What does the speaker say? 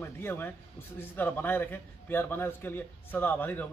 दिए हुए हैं, इसी तरह बनाए रखें, प्यार बनाए, उसके लिए सदा आभारी रहूँगा।